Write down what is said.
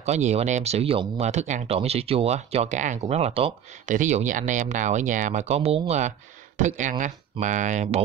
Có nhiều anh em sử dụng thức ăn trộn với sữa chua cho cá ăn cũng rất là tốt. Thì thí dụ như anh em nào ở nhà mà có muốn thức ăn mà bổ.